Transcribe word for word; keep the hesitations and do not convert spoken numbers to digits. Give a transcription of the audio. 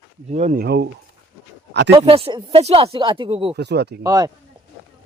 জিও নি হৌ। আতি। ও ফেস ফেসু আছে আতি গুগু। ফেসু আতি। হয়।